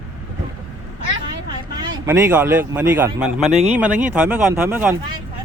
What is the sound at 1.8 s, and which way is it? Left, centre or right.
Speech, centre.